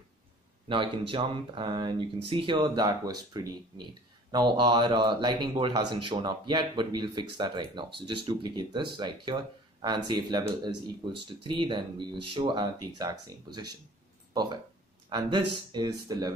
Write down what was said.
Now I can jump and you can see here that was pretty neat. Now our lightning bolt hasn't shown up yet, but we'll fix that right now. So just duplicate this right here and say if level is equals to 3, then we will show at the exact same position. Perfect. And this is the level.